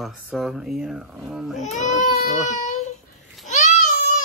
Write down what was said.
So yeah, oh my God. Oh.